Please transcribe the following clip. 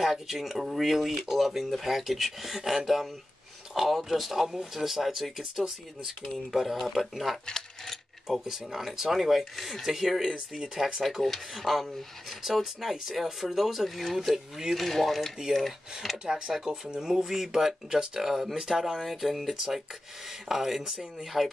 Packaging, really loving the package, and I'll move to the side so you can still see it in the screen, but not focusing on it. So anyway, so here is the Attack Cycle. So it's nice for those of you that really wanted the Attack Cycle from the movie, but just missed out on it, and it's like insanely high.